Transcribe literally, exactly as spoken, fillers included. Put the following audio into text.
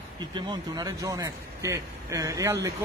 Il Piemonte è una regione che eh, è alle